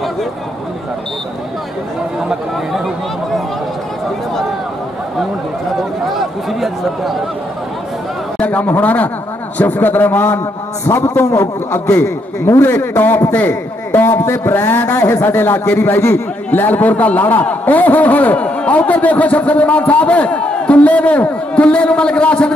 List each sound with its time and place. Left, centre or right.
6.0 s speech: centre
8.4 s a sound: left
8.6 s a man's voice: left
10.9 s a sound: left
11.3 s a man's voice: left
12.6 s a man's voice: left
14.2 s a man's voice: left
14.5 s a sound: left
15.8 s a man's voice: left
16.4 s a man's voice: left